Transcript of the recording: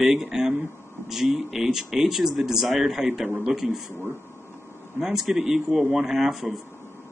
Big M G H. H is the desired height that we're looking for. And that's going to equal 1/2 of